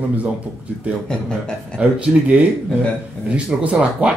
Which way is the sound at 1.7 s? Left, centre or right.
Right.